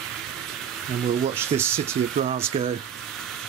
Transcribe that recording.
And we'll watch this City of Glasgow.